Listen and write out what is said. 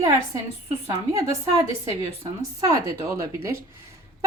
Dilerseniz susam ya da sade seviyorsanız sade de olabilir.